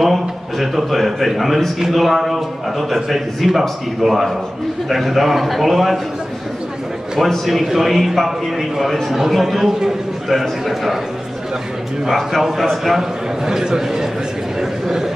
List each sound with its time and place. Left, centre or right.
0.0 s a man's voice: centre
7.2 s a man's voice: centre
12.1 s a man's voice: centre
13.5 s a man's voice: centre
14.6 s a sound: centre